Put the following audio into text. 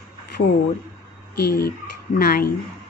4 8 9.